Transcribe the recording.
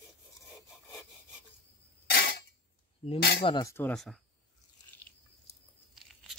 नींबू का रस थोड़ा सा।